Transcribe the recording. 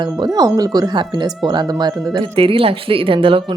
போது அவங்களுக்கு ஒரு ஹாப்பினஸ் போல அந்த மாதிரி இருந்தது. தெரியல ஆக்சுவலி இது எந்த அளவுக்கு.